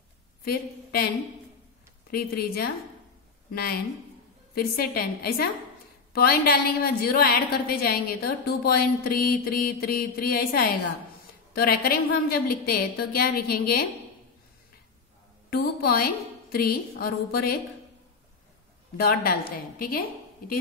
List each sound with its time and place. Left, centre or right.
0.5 s a woman's voice: left
4.6 s a woman's voice: left
15.5 s a woman's voice: left
18.9 s a woman's voice: left